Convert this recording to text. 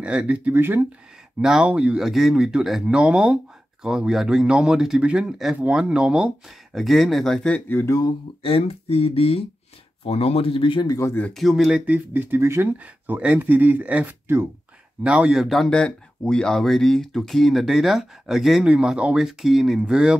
At distribution. Now you again we do it as normal because we are doing normal distribution, F1 normal. Again, as I said, you do NCD for normal distribution because it's a cumulative distribution. So NCD is F2. Now you have done that, we are ready to key in the data. Again, we must always key in variable.